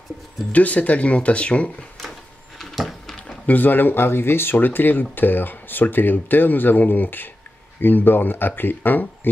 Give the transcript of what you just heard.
De cette alimentation, nous allons arriver sur le télérupteur. Sur le télérupteur, nous avons donc une borne appelée 1,